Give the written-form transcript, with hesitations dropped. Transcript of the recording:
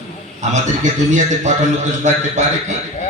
আমাদেরকে দুনিয়াতে পাঠানোর উদ্দেশ্য থাকতে পারে কি?